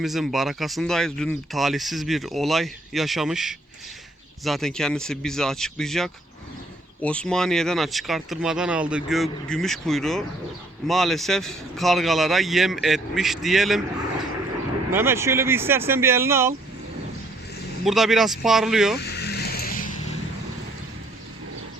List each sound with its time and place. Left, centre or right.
0.0 s speech: centre
14.9 s speech: centre
17.8 s speech: centre
19.0 s music: left